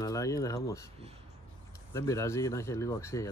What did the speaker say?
Αλλά γίνεται χαμός. Δεν πειράζει, για να έχει λίγο αξία.